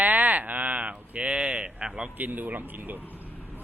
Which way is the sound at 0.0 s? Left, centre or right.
Right.